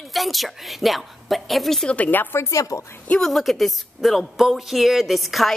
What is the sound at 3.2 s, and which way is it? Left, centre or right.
Speech, centre.